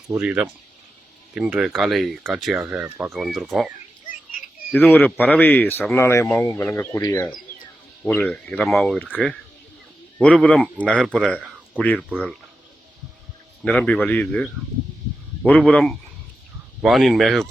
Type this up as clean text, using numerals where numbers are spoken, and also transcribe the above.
ஒரு இடம் இன்று காலை காட்சியாக பார்க்க வந்திருக்கோம். இது ஒரு பறவை சரணாலயமாகவும் விளங்கக்கூடிய ஒரு இடமாகவும் இருக்கு. ஒருபுறம் நகர்ப்புற குடியிருப்புகள் நிரம்பி வழியுது, ஒருபுறம் வானின் மேக.